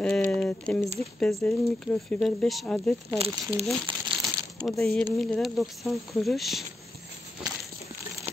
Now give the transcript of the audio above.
Temizlik bezleri mikrofiber 5 adet var içinde. O da 20 lira 90 kuruş.